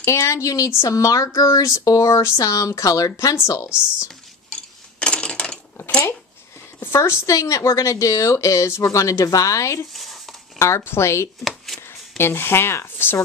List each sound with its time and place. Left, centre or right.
0.0 s speech: left
0.8 s a woman's voice: left
3.4 s a woman's voice: left
4.5 s a sound: centre
6.8 s a woman's voice: left
10.6 s speech: left
11.4 s a sound: centre
12.2 s speech: left